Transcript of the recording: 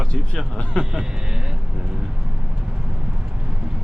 주십시오. 예. 네.